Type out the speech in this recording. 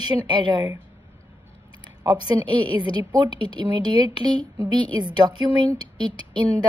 Error. Option A is report it immediately, B is document it in the